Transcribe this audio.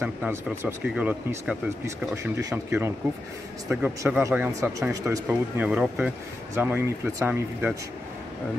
Z wrocławskiego lotniska to jest blisko 80 kierunków. Z tego przeważająca część to jest południe Europy. Za moimi plecami widać